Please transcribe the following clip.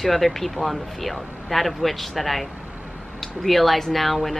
To other people on the field. That of which that I realize now when